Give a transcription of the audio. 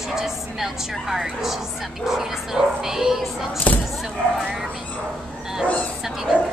She just melts your heart. She's got the cutest little face, and she's just so warm, and just something to